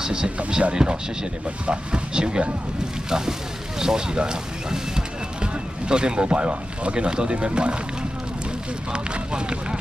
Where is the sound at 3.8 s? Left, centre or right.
Right.